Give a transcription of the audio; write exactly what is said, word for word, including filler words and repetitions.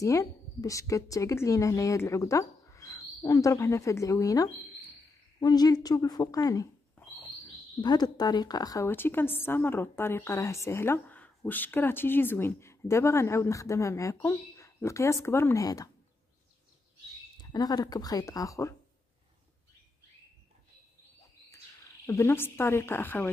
مزيان باش كتعقد لينا هنايا هاد العقدة، ونضرب هنا في هاد العوينة ونجي للثوب الفوقاني. بهاد الطريقة اخواتي كنستمروا، الطريقة راه سهلة والشكل راه تيجي زوين. دابا غنعاود نخدمها معكم القياس كبر من هذا. أنا غنركب خيط آخر بنفس الطريقة اخواتي.